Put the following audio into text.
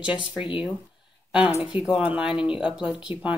Just for You. If you go online and you upload coupon